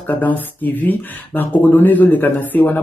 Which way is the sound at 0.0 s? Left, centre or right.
Left.